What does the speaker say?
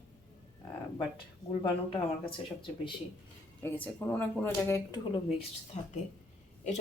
But গুলবানুটা আমার কাছে সবচেয়ে বেশি লেগেছে। কোনো না কোনো জায়গায় একটু হলেও মিক্সড থাকে। এটা।